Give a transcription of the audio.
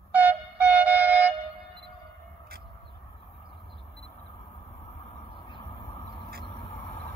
(no speech)